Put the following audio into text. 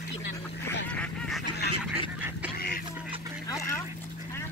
กินนั่น เอา เอา